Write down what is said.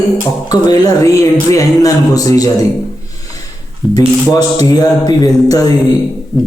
ఒక్కవేళ re entry అయిందనుకో శ్రీజాది, big boss TRP వెళ్తుంది.